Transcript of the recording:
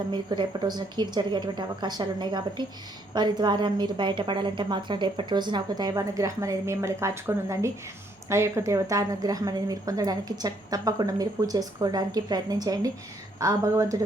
మీకు రేపటి రోజున కీడు జరిగేటువంటి అవకాశాలు ఉన్నాయి. కాబట్టి వారి ద్వారా మీరు బయటపడాలంటే మాత్రం రేపటి రోజున ఒక దైవానుగ్రహం అనేది మిమ్మల్ని కాచుకొని ఉందండి. ఆ యొక్క దేవతానుగ్రహం అనేది మీరు పొందడానికి తప్పకుండా మీరు పూజ చేసుకోవడానికి ప్రయత్నం చేయండి. ఆ భగవంతుడు.